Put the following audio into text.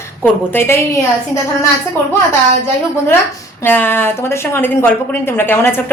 করবো। তো এটাই চিন্তা ধারণা আছে, করবো। তা যাই হোক বন্ধুরা, তোমাদের সঙ্গে অনেকদিন গল্প করিনি, তোমরা কেমন আছো?